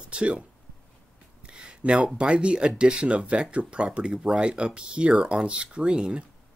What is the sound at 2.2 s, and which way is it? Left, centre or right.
Speech, right.